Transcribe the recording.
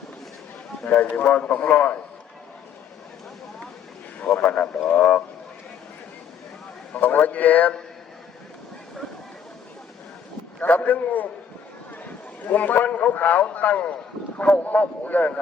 ได้อยู่บ่ 200 บ่ปานนั้นดอก 207 ครับ ถึงกลุ่มควันขาวๆ ตั้งเข้าเมาอยู่นั่นคร